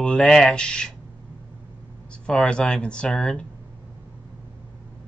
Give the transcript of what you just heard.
Flesh, as far as I'm concerned.